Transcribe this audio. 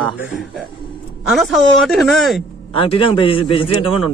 Ano sao ati hwnwi. Ang tini ang vegetarian tamo non.